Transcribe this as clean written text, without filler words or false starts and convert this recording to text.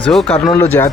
కర్నూలు జాతీయ.